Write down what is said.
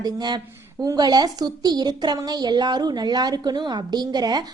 உங்களை சுத்தி இருக்கிறவங்க எல்லாரும் நல்லா இருக்கணும் அப்படிங்கிற